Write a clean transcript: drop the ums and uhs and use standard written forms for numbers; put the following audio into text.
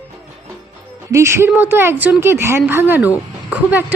ঋষির মতো একজনকে ধ্যান ভাঙানো খুব একটা।